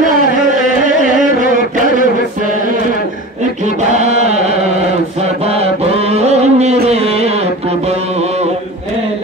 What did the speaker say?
है रोकर हुसैन एक बार सदा दो मेरे अकबर।